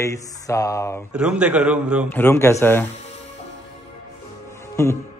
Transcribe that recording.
Room देखो, room room room कैसा है?